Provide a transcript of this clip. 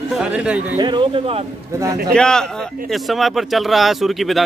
अरे नहीं। क्या इस समय पर चल रहा है सुरखी विधान?